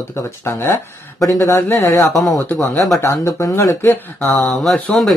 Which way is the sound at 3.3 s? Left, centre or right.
Left.